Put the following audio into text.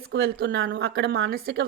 తీసుకువెళ్తున్నాను. అక్కడ మానసిక.